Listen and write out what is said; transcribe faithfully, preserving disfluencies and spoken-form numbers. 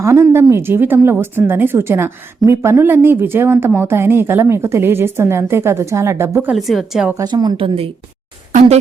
ఆనందం మీ జీవితంలో వస్తుందని సూచన. మీ పనులన్నీ విజయవంతమవుతాయని ఈ కల మీకు తెలియజేస్తుంది. అంతేకాదు, చాలా డబ్బు కలిసి వచ్చే అవకాశం ఉంటుంది. అంతే.